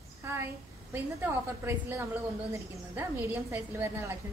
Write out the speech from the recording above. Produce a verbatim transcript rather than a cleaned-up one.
Hi, അപ്പോൾ ഇന്നത്തെ offer പ്രൈസിൽ നമ്മൾ കൊണ്ടുവന്നിരിക്കുന്നത് മീഡിയം സൈസിൽ വരുന്ന കളക്ഷൻ.